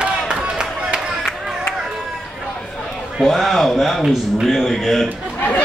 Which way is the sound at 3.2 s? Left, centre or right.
Centre.